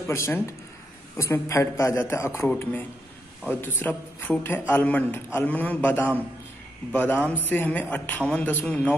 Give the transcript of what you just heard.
उसमें फैट पाया जाता है अखरोट में। और दूसरा फ्रूट है आलमंड। आलमंड में बादाम, बादाम से हमें 58.9।